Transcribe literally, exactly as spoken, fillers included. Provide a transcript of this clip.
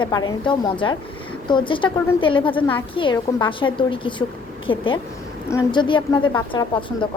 পারেন, এটাও মজার। তো চেষ্টা করবেন তেলে ভাজা না খেয়ে এরকম বাসায় তৈরি কিছু খেতে, যদি আপনাদের বাচ্চারা পছন্দ করে।